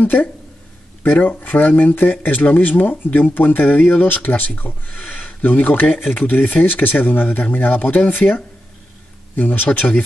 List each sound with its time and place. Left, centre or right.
0.0 s speech: left